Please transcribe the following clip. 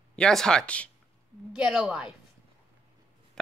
Yes, Hutch. Get a life.